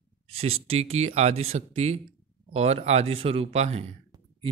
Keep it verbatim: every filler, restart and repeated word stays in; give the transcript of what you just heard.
सृष्टि की आदि शक्ति और आदि स्वरूपा हैं।